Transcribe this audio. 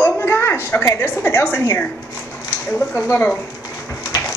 Oh my gosh. Okay, there's something else in here. It look a little.